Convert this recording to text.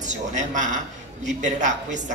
Ma libererà questa.